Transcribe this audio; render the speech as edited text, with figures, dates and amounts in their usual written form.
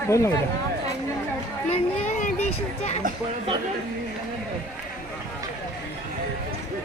बोल ना बेटा. म्हणजे देशाच्या.